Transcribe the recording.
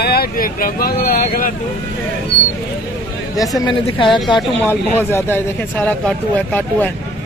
जैसे मैंने दिखाया काटू माल बहुत ज़्यादा है, देखें सारा काटू है, काटू है।